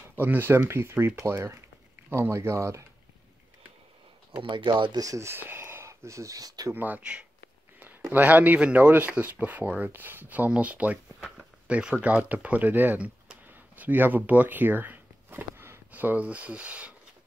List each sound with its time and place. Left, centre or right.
0.1 s speech: right
4.4 s speech: right
4.9 s speech: right
5.3 s speech: right
6.7 s speech: right
11.1 s a sound: centre
11.7 s speech: centre